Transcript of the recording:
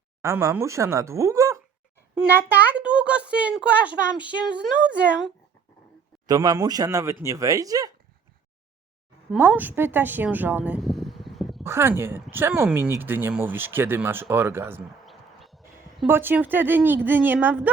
A mamusia na długo? Na tak długo, synku, aż wam się znudzę. To mamusia nawet nie wejdzie? Mąż pyta się żony. Kochanie, czemu mi nigdy nie mówisz, kiedy masz orgazm? Bo cię wtedy nigdy nie ma w domu.